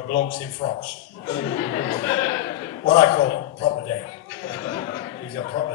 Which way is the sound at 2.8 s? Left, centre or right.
Centre.